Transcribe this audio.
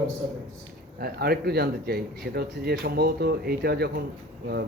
ব্যবস্থা করতেছি। আরেকটু জানতে চাই, সেটা হচ্ছে যে সম্ভবত এইটা যখন